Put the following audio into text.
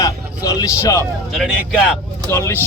4000 40 টাকা 40।